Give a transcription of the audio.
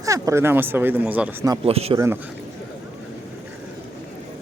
Пройдемося, вийдемо зараз на площу Ринок.